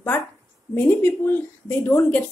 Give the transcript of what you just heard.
But many people, they don't get